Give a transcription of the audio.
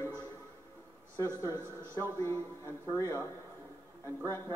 Sisters Shelby and Taria, and grandparents.